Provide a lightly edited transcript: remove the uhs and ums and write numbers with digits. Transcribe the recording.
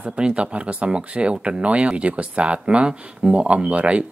आज पनि तपाईहरुको समक्ष एउटा नयाँ भिडियोको साथमा म अम्बर राई।